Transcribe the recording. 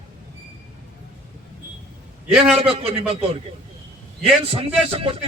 ಏನ್ ಹೇಳ್ಬೇಕು ನಿಮ್ಮಂತವ್ರಿಗೆ? ಏನ್ ಸಂದೇಶ ಕೊಡ್ತೀರಿ?